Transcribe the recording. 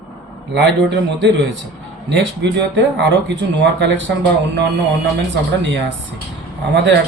Light ওয়েটের মধ্যেই রয়েছে। নেক্সট ভিডিওতে আরও কিছু নোয়ার কালেকশন বা অন্য অন্য অর্নামেন্টস আমরা নিয়ে আসছি। আমাদের।